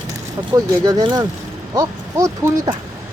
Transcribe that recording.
갖고 예전에는 돈이다.